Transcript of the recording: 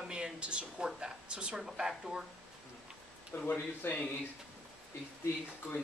In to support that. So it's sort of a backdoor. But what you're saying is this going